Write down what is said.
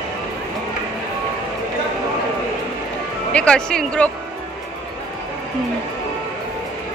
Eko sin group.